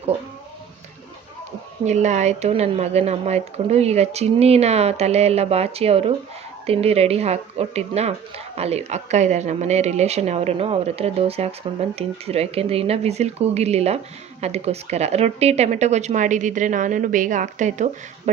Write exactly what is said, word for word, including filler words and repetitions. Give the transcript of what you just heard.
ಎಲ್ಲ ಆಯಿತು. ನನ್ನ ಮಗನ ಅಮ್ಮ ಎತ್ಕೊಂಡು ಈಗ ಚಿನ್ನಿನ ತಲೆ ಎಲ್ಲ ಬಾಚಿ ಅವರು ತಿಂಡಿ ರೆಡಿ ಹಾಕಿಕೊಟ್ಟಿದ್ನ. ಅಲ್ಲಿ ಅಕ್ಕ ಇದ್ದಾರೆ ನಮ್ಮ ಮನೆ ರಿಲೇಷನ್ ಅವರು, ಅವ್ರ ಹತ್ರ ದೋಸೆ ಹಾಕ್ಸ್ಕೊಂಡು ಬಂದು ತಿಂತಿದ್ರು. ಯಾಕೆಂದರೆ ಇನ್ನೂ ವಿಸಿಲ್ ಕೂಗಿರಲಿಲ್ಲ, ಅದಕ್ಕೋಸ್ಕರ. ರೊಟ್ಟಿ ಟೊಮೆಟೊ ಗೊಜ್ಜು ಮಾಡಿದ್ದಿದ್ರೆ ನಾನು ಬೇಗ ಆಗ್ತಾಯಿತ್ತು. ಬಟ್.